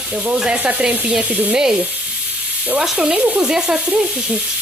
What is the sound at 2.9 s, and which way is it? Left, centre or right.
Sizzle, centre.